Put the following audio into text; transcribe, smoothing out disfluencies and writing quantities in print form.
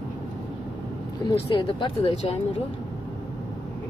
Murcia e departe de aici, ai Mărul?